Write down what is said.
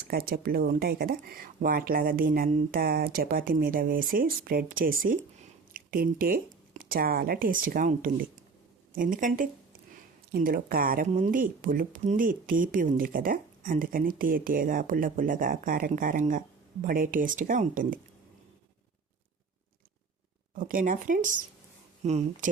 కచ్చప్లు ఉంటాయి కదా, వాటిలాగా దీని అంతా చపాతీ మీద వేసి స్ప్రెడ్ చేసి తింటే చాలా టేస్ట్గా ఉంటుంది. ఎందుకంటే ఇందులో కారం ఉంది, పులుపు ఉంది, తీపి ఉంది కదా, అందుకని తీయ తీయగా, పుల్ల పుల్లగా, కారం కారంగా బడే టేస్ట్గా ఉంటుంది. ఓకేనా ఫ్రెండ్స్?